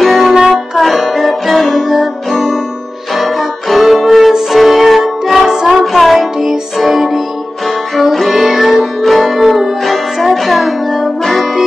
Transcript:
Hanyalah karena denganmu aku masih ada sampai di sini. Melihatmu buat setengah mati.